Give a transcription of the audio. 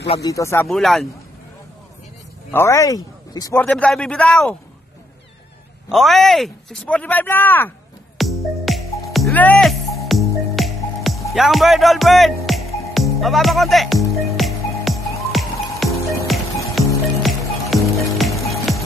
Club dito sa Bulan. Okay, 6:45 tayo bibitaw. Okay, 6:45 na. Release! Young bird, old bird. Baba pa konti.